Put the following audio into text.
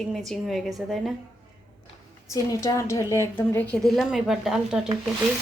Matching হয়ে গেছে, তাই না? চিনিটা ঢেলে একদম রেখে দিলাম। এবার ডালটা ঢেকে দিই।